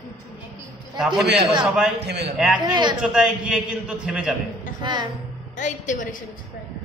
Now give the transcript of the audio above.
তারপর দেখো সবাই থেমে গেল। একই উচ্চতায় গিয়ে কিন্তু থেমে যাবে। হ্যাঁ, এই তো এবার এসে গেছে প্রায়।